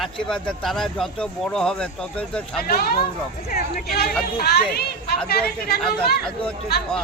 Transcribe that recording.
আশীর্বাদে তারা যত বড় হবে ততই তো সাধুর গৌরব। সাধুকে সাধু হচ্ছে সাদা, সাধু হচ্ছে।